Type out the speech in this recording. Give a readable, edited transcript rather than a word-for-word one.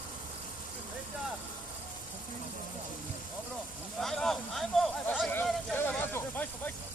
Dobro. Ajmo, ajmo! Ajmo!